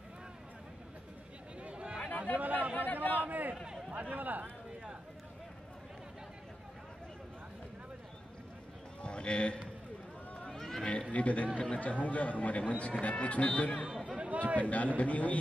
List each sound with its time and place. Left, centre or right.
1.6 s chatter: right
2.0 s chatter: left
2.3 s chatter: right
2.8 s chatter: left
3.3 s a man's voice: right
9.0 s run: left
10.5 s run: centre
10.8 s speech: left
14.0 s a sound: right
14.6 s speech: left